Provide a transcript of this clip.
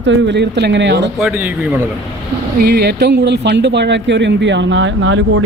ഒരു വിലയിരുത്തൽ എങ്ങനെയാണ്? ഉറപ്പായിട്ട് ജയിക്കും ഈ മണ്ഡലം. ഈ ഏറ്റവും കൂടുതൽ ഫണ്ട് പാഴാക്കിയ ഒരു MP ആണ്. 4 കോടി.